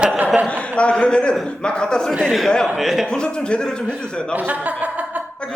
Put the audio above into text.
아, 그러면은 막 갖다 쓸 테니까요. 분석 좀 제대로 좀 해주세요. 나오시면.